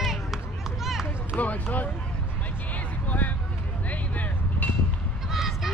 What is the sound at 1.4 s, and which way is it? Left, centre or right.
Speech, left.